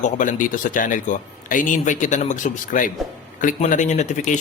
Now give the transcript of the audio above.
Ka pa lang dito sa channel ko, ay ini-invite kita na mag-subscribe. Click mo na rin yung notification.